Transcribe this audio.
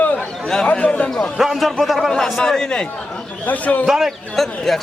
রঞ্জন পোতার মাছ। ধরে।